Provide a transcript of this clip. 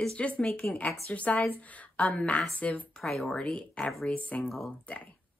Is just making exercise a massive priority every single day.